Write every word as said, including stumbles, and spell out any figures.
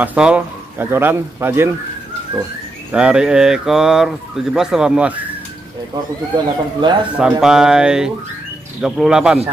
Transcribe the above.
Pastol, gacoran, rajin. Tuh, dari ekor tujuh belas delapan belas. Ekor tujuh belas delapan belas sampai dua puluh delapan.